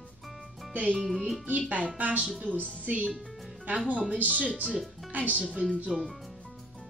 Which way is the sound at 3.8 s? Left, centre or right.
Right.